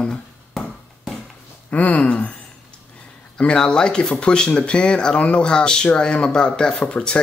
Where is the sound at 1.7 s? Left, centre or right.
Left.